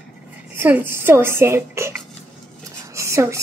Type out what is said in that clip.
Sounds so sick. So